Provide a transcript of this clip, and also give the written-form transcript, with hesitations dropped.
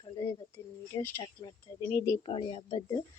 ಇವತ್ತಿನ video start ಮಾಡ್ತಾಯಿದ್ದೀನಿ ದೀಪಾವಳಿ ಹಬ್ಬದ್ದು.